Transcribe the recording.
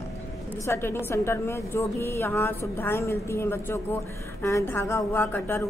दिशा training centre में जो भी यहाँ सुविधाएं मिलती हैं बच्चों को, धागा हुआ, कटर।